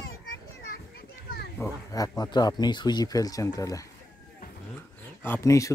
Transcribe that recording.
ও, একমাত্র আপনিই সুজি ফেলছেন তাহলে। আপনিই।